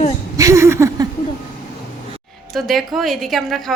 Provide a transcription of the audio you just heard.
তো দেখো, এদিকে আমরা খাওয়া।